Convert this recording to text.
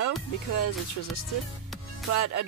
because it's resistive, but a